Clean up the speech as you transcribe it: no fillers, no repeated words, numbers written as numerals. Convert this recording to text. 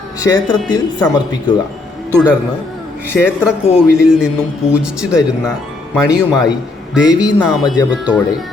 ക്ഷേത്രത്തിൽ സമർപ്പിക്കുക. തുടർന്ന് ക്ഷേത്രകോവിലിൽ നിന്നും പൂജിച്ചു തരുന്ന മണിയുമായി ദേവീനാമജപത്തോടെ.